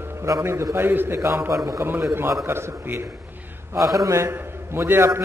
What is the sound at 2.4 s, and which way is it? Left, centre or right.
Speech, right.